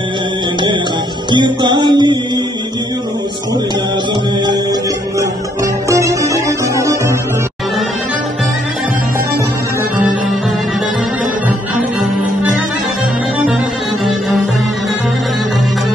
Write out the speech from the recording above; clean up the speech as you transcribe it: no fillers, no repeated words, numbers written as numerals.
Γυρ' τα γύρω σκορνιασμένα.